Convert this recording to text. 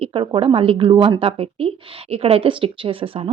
ఇక్కడ కూడా మళ్ళీ గ్లూ అంతా పెట్టి ఇక్కడైతే స్టిక్ చేసేసాను.